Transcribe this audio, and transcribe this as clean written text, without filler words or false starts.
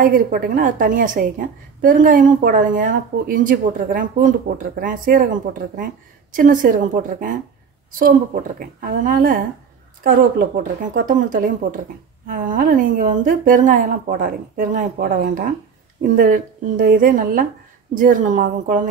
காய்கறி போட்டிங்கன்னா அது தனியாக செய்யுங்க. பெருங்காயமும் போடாதீங்க. ஏன்னா இஞ்சி போட்டிருக்கிறேன், பூண்டு போட்டிருக்கிறேன், சீரகம் போட்டிருக்கிறேன், சின்ன சீரகம் போட்டிருக்கேன், சோம்பு போட்டிருக்கேன். அதனால் கருவேப்பிலை போட்டிருக்கேன், கொத்தமல்லி தழையும் போட்டிருக்கேன். அதனால் நீங்கள் வந்து பெருங்காயம்லாம் போடாதீங்க, பெருங்காயம் போட வேண்டாம். இந்த இதே நல்லா ஜீரணமாகும் குழந்தைங்க.